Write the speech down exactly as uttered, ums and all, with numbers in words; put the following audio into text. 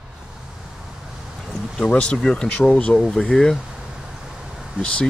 The rest of your controls are over here. Your seat.